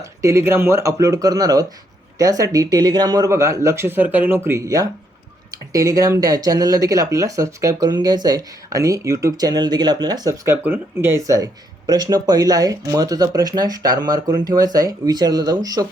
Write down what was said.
टेलिग्रामवर upload करणार आहोत. त्यासाठी टेलिग्रामवर बघा, लक्ष सरकारी नोकरी या टेलिग्राम चॅनलला देखील आपल्याला सबस्क्राईब करून घ्यायचं आहे आणि यूट्यूब चॅनल देखील आपल्याला सबस्क्राईब करून घ्यायचं आहे. प्रश्न पहिला आहे, महत्त्वाचा प्रश्न आहे, स्टार मार्क करून ठेवायचा आहे, विचारला जाऊ शकतो.